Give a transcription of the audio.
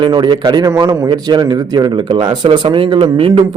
என்னுடைய கடினமான முயற்சியால் நிறுத்தியவர்களுக்கெல்லாம் சில சமயங்களில் மீண்டும்